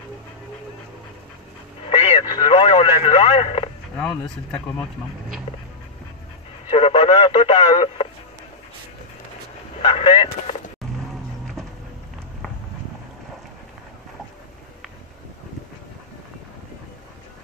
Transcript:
Puis, y a-tu du monde qui ont de la misère? Non, là, c'est le Tacoma qui monte. C'est le bonheur total. Parfait.